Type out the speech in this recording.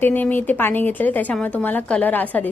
मी इथे पाणी घेतलेले, त्याच्यामुळे तुम्हाला कलर असा दिसतो.